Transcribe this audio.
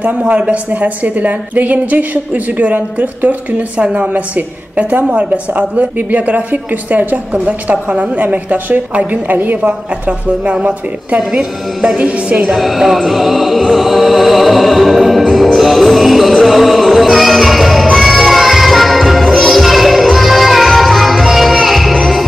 Vətən müharibəsinə həsr edilən və yenicə işıq üzü görən 44 günün səlnaməsi Vətən müharibəsi adlı biblioqrafik göstərici haqqında kitabxananın əməkdaşı Aygün Əliyeva ətraflı məlumat verib. Tədbir bədii hissə ilə davam edir.